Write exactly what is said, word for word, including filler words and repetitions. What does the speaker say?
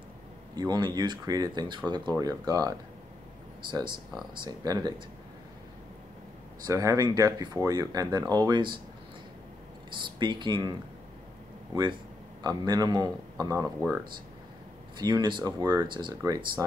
You only use created things for the glory of God, says uh, Saint Benedict. So having death before you, and then always speaking with a minimal amount of words. Fewness of words is a great sign.